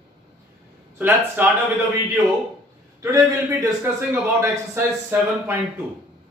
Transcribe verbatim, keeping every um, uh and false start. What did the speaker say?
So let's start off with the video. Today we'll be discussing about exercise seven point two.